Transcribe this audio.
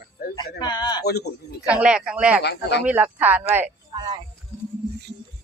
โอ้ยญี่ปุ่น ครั้งแรกครั้งแรกเราต้องมีหลักฐานไว้ อะไร